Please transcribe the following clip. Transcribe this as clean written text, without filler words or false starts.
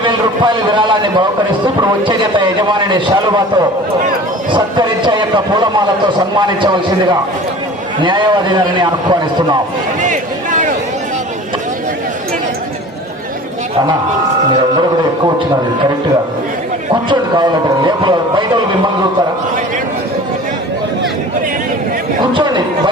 రూపాయల విరాళాన్ని బహుకరిస్తూ ఇప్పుడు వచ్చే జత యజమానిని శాలువాతో సత్కరించే యొక్క పూలమాలతో సన్మానించవలసిందిగా న్యాయవాది గారిని ఆహ్వానిస్తున్నాం. అన్న, మీరందరూ కూడా ఎక్కువ వచ్చినారు, ఇది కరెక్ట్ కాదు. కూర్చోండి కావాలంటే, లేపులు బయట వాళ్ళు మిమ్మల్ని చూస్తారా? కూర్చోండి.